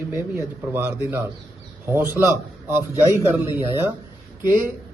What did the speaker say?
میں وی اج پریوار دے نال حوصلہ افزائی کرن لئی آیا کہ۔